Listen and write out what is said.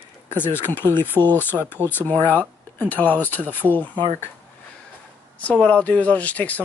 because it was completely full, so I pulled some more out until I was to the full mark. So what I'll do is I'll just take some